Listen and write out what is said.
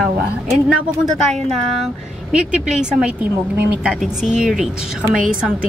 And now, papunta tayo ng Milk Tea Place sa may Timog. Mimit natin si Rach. Tsaka may something.